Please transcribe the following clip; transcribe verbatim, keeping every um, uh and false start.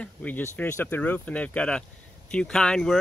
We just finished up the roof and they've got a few kind words.